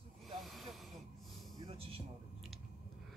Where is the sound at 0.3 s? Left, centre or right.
Centre.